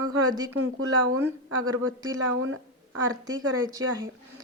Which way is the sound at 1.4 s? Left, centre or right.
Right.